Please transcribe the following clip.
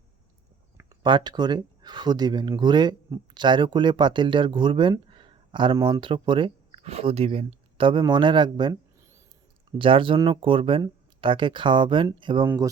পাঠ করে ফু দিবেন। ঘুরে চারুকুলে পাতিলটার ঘুরবেন আর মন্ত্র পড়ে ফু দিবেন। তবে মনে রাখবেন, যার জন্য করবেন তাকে খাওয়াবেন এবং।